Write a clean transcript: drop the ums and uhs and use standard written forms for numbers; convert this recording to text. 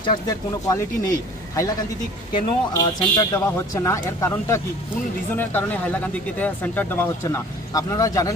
টিচার্সদের কোনো কোয়ালিটি নেই। হাইলাকান্দিতে কেন সেন্টার দেওয়া হচ্ছে না, এর কারণটা কি, কোন রিজনের কারণে হাইলাকান্দিতে সেন্টার দেওয়া হচ্ছে না? আপনারা জানেন।